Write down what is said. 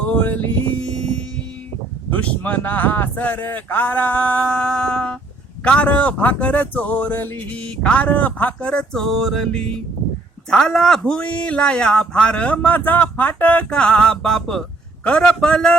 चोळली. दुश्मना सरकारा, कार भाकर चोरली, कार भाकर चोरली. झाला भुईला या भार माझा फाटका बाप करपल.